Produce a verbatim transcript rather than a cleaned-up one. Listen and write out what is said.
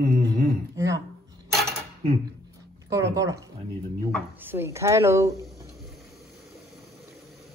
嗯嗯。哎呀，嗯，够了够了。 I need a new one. 水开喽。